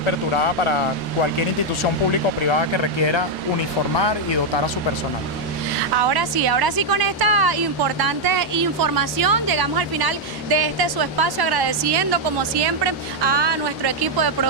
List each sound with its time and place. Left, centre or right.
2.4 s speech: left
5.9 s a woman's voice: right